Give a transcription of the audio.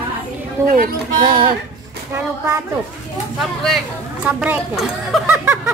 Tuh, jangan lupa tuh. Sabrek. Sabrek ya.